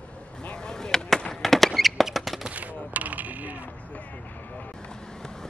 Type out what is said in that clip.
My mom didn't have any grandkids yet, so it all comes to me, my sister, and my brother.